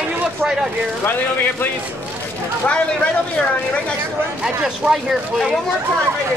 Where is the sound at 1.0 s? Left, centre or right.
Left.